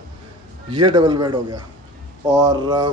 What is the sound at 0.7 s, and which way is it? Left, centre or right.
Speech, centre.